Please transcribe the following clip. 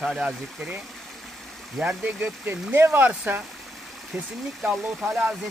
Teala Hazretleri yerde gökte ne varsa kesinlikle Allahu Teala Hazretleri.